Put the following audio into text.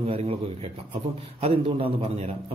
കാര്യങ്ങളൊക്കെ കേൾക്കാം. അപ്പം അതെന്തുകൊണ്ടാണെന്ന് പറഞ്ഞുതരാം.